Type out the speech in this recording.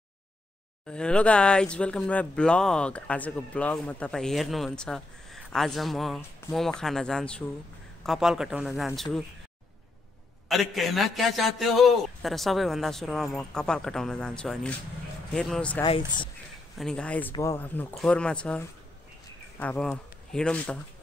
Hello guys, welcome to my blog. आजको ब्लगमा तपाईँ हेर्नुहुन्छ, आज म मोमो खान जान्छु, कपाल कटाउन जान्छु। अरे कहना क्या चाहते हो? तर सबैभन्दा सुरुमा म कपाल कटाउन जान्छु। अनि हेर्नुहोस् गाइज, अनि गाइज बाउ आफ्नो खोरमा छ। अब हिँडौँ त।